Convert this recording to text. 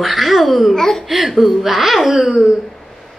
Wow! Wow!